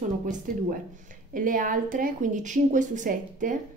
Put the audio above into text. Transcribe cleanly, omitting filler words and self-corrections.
Sono queste due e le altre, quindi 5 su 7.